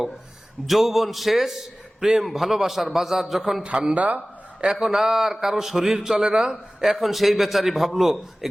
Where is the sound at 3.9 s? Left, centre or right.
Right.